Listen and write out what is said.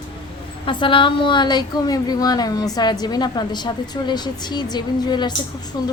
আসসালামু আলাইকুম এভরিওয়ান, আমি মুসাররাত জাবিন আপনাদের সাথে চলে এসেছি জেবিন জুয়েলার্সে খুব সুন্দর।